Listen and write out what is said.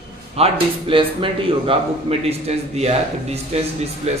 हाँ, डिस्प्लेसमेंट ही होगा, बुक में डिस्टेंस दिया है तो डिस्टेंस डिस्प्लेसमेंट।